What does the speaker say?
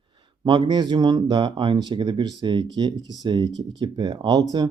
Magnezyumun da aynı şekilde 1S2, 2S2, 2P6.